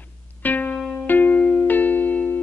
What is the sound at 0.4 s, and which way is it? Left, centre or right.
Music, left.